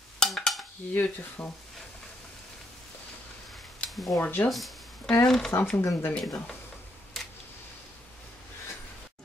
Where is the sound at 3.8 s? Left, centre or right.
Centre.